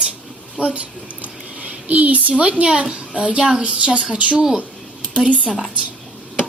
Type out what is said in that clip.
Вот. И сегодня я сейчас хочу порисовать.